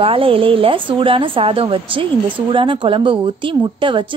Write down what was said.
வாழை இலையில சூடான சாதம் வச்சு இந்த சூடான குழம்பு ஊற்றி முட்டை வச்சு.